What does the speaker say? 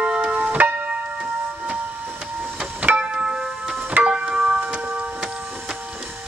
(no speech)